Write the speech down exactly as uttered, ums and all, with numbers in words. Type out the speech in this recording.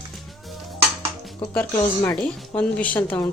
Cooker close ಮಾಡಿ ಒಂದು whistle ತೊಗೊಂಡು.